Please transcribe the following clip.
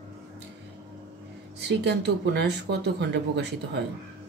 শ্রীকান্ত উপন্যাস কত খণ্ডে প্রকাশিত হয়?